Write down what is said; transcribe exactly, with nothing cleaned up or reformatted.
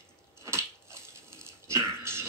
Jax.